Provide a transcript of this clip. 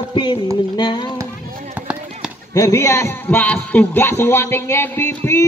Now. Herbias, pass to Gaso, ating MVP.